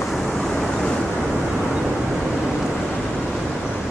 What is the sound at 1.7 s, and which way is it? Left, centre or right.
Vehicle, centre.